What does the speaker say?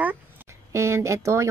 And ito yung